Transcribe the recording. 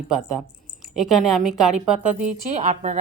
পাতা। এখানে আমি কারি পাতা দিয়েছি, আপনারা।